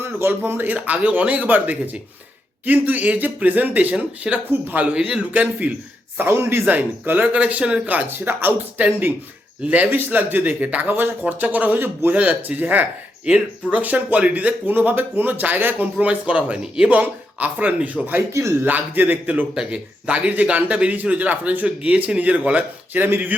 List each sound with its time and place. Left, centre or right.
0.0 s a man's voice: right
4.9 s a man's voice: centre
6.1 s a man's voice: right
6.7 s a man's voice: right
18.3 s a man's voice: right
18.6 s a man's voice: right